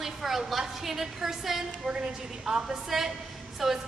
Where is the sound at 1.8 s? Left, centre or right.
Right.